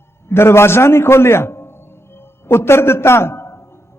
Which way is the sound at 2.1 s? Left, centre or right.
Left.